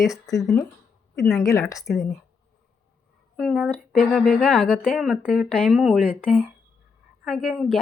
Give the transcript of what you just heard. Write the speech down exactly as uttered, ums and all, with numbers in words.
ಬೇಯಿಸ್ತಿದ್ದೀನಿ, ಇದನ್ನ ಹಂಗೆ ಲಾಟಿಸ್ತಿದ್ದೀನಿ. ಹಿಂಗಾದರೆ ಬೇಗ ಬೇಗ ಆಗುತ್ತೆ ಮತ್ತು ಟೈಮು ಉಳಿಯುತ್ತೆ. ಹಾಗೆ ಗ್ಯಾ.